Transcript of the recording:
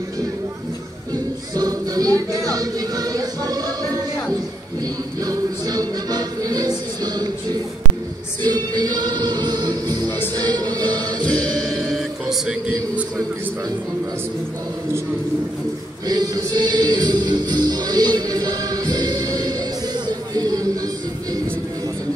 Sol da liberdade raios brilhou no céu da pátria nesse instante. Seu penhor, nossa igualdade, conseguimos conquistar com braço forte. Vem trazer a liberdade.